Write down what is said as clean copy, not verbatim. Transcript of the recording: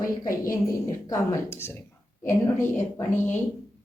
போய் கையேந்தி நிற்காமல் சரிம்மா. என்னுடைய பணியை.